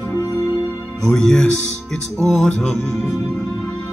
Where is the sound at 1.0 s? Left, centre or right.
Centre.